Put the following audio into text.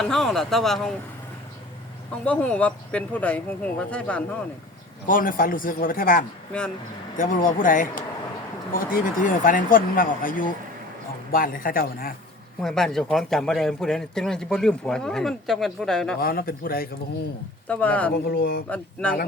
านเฮาล่ะแต่ว่าเฮาบ่ฮู้ว่าเป็นผู้ใดฮู้ว่าไทบ้านเฮานี่ เพราะในฝันรู้สึกว่าไปที่บ้าน แม่น แต่บ่รู้ว่าผู้ใดปกติเป็นตุ้ยฝันเห็นคนมาออกอายุออกบ้านเลยข้าเจ้านะ ห้วยบ้านเจ้าของจำบ่ได้ผู้ใดจังนั้นสิบ่ลืมผัวสิให้ โอ้ยมันจักแม่นผู้ใดเนาะ ว่าเราเป็นผู้ใดก็บ่ฮู้ แต่ว่า แล้วก็บ่รู้ว่า อันนาง